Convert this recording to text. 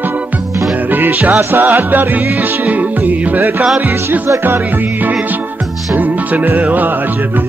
መሪሽ አሳዳሪሽ መካሪሽ ዘካሪሽ ስንት ነው አጀብሽ።